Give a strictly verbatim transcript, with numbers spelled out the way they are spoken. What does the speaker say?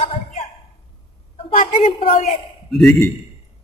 Tempatnya proyek. Ndi iki?